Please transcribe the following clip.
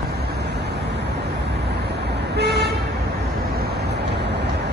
(no speech)